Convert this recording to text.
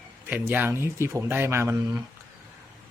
แผ่นยางนี้ที่ผมได้มามัน